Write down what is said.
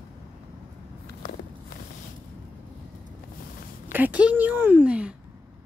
Какие они умные.